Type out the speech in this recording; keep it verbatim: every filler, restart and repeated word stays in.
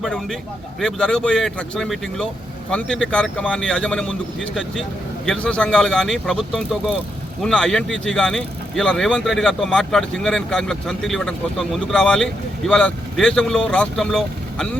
ఉండి రేపు జరగబోయే ట్రక్స్ల మీటింగ్లో సొంతింటి కార్యక్రమాన్ని యాజమాన్యం ముందుకు తీసుకొచ్చి గెలుస సంఘాలు కానీ, ప్రభుత్వంతో ఉన్న ఐఎన్టీయూసీ కానీ, ఇలా రేవంత్ రెడ్డి గారితో మాట్లాడి సింగరేణి కార్మికులకు సొంతిల్లు ఇవ్వడం కోసం ముందుకు రావాలి. ఇవాళ దేశంలో, రాష్ట్రంలో అన్ని.